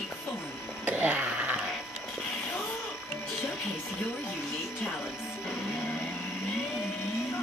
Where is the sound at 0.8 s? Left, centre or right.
Right.